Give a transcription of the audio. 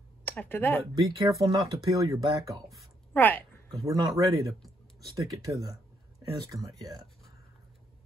After that. But be careful not to peel your back off. Right. Because we're not ready to stick it to the instrument yet.